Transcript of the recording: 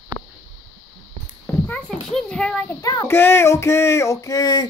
Thompson treated her like a dog. Okay.